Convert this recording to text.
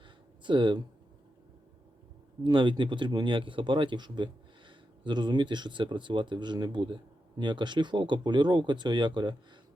Це навіть не потрібно ніяких апаратів, щоб зрозуміти, що це працювати вже не буде. Ніяка шліфовка, поліровка цього якоря.